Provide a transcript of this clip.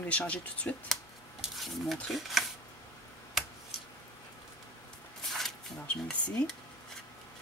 Les changer tout de suite. Je vais vous montrer. Alors, je mets ici.